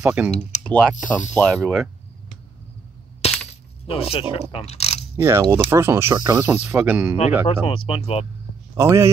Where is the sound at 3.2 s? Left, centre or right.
Left.